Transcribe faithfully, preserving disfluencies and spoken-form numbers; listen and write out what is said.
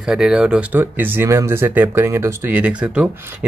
दिखाई दे रहा हो दोस्तों। इस जी में हम जैसे टैप करेंगे दोस्तों, ये देख सकते हो।